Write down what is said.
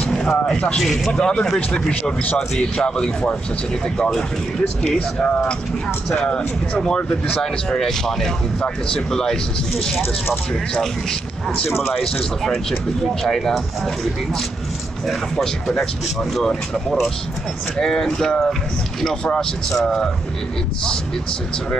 It's actually the other bridge that we showed. We saw the traveling forms. That's a new technology. In this case, it's a more, the design is very iconic. In fact, it symbolizes, if you see the structure itself, it symbolizes the friendship between China and the Philippines. And of course, it connects Binondo and Intramuros. And for us, it's a very